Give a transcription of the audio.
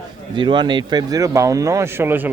01850521616।